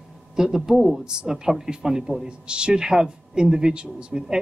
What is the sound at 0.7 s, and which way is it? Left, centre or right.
A man's voice, centre.